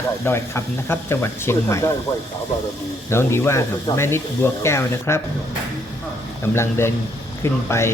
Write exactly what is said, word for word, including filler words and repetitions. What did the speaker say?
ดอยคำนะครับ จังหวัดเชียงใหม่ น้องดีว่ากับแม่นิดบัวแก้วนะครับ กำลังเดินขึ้นไป